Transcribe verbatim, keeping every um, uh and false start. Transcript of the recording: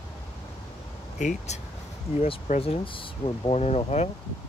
Eight U S presidents were born in Ohio.